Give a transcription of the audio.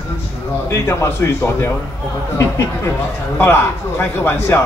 你点嘛属于大条。好啦，开个玩笑。